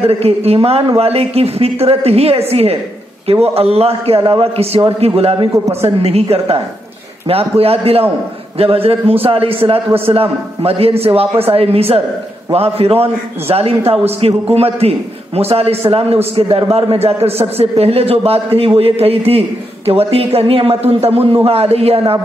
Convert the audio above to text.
रखिए, ईमान वाले की फितरत ही ऐसी है कि वो अल्लाह के अलावा किसी और की गुलामी को पसंद नहीं करता है। मैं आपको याद दिलाऊं, जब हजरत मूसा अलैहिस्सलाम मदियन से वापस आए मिस्र, वहां फिरौन जालिम था, उसकी हुकूमत थी। मूसा अलैहिस्सलाम ने उसके दरबार में जाकर सबसे पहले जो बात कही वो ये कही थी कि वतिल का निअमतुन तमुन्नुहा अलैया।